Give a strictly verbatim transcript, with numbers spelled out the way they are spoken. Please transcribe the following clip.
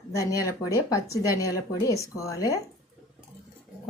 ధనియాల పొడి, పచ్చి ధనియాల పొడి వేసుకోవాలి.